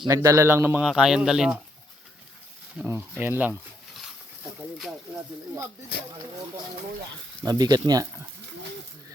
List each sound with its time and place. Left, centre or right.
0.1 s a man's voice: right
0.4 s speech: right
0.8 s speech: centre
2.8 s speech: right
4.8 s speech: centre
7.4 s speech: right